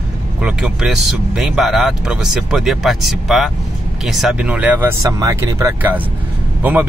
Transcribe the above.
Coloquei um preço bem barato para você poder participar. Quem sabe não leva essa máquina aí para casa. Vamos abrir.